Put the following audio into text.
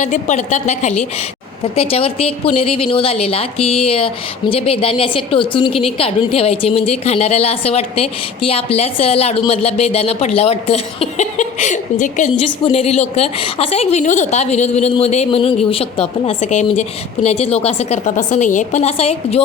ते पडतात ना खाली, तर त्याच्यावरती एक पुणेरी विनोद आलेला की म्हणजे बेदाणे असे टोचून की नाही काढून ठेवायचे, म्हणजे खाणाऱ्याला असं वाटते की आपल्याच लाडूमधला बेदाणा पडला वाटतं. म्हणजे कंजूस पुणेरी लोक, असा एक विनोद होता. विनोदमध्ये म्हणून घेऊ शकतो आपण. असं काही म्हणजे पुण्याचे लोक असं करतात असं नाही आहे, पण असा एक जोक.